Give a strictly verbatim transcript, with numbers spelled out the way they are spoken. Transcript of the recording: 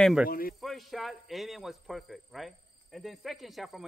Chamber. First shot, aiming was perfect, right? And then second shot from